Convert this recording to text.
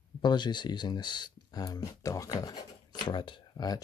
Apologies for using this darker thread. I